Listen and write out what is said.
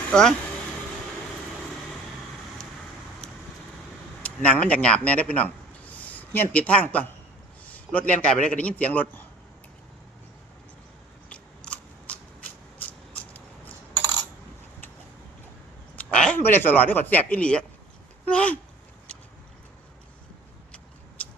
เอ้ย หนังมันอยากหยาบแน่ได้อพี่น้อง เฮียนติดทางตัว รถแล่นไกลไปได้ก็ได้ยินเสียงรถ เอ้ย บ่ได้สลอดได้อ ขอแซ่บอีหลีอะ